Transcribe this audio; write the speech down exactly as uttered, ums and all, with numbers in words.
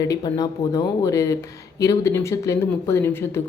Ready பண்ணால் போதும். ஒரு இருபது நிமிஷத்துலேருந்து முப்பது நிமிஷத்துக்கு.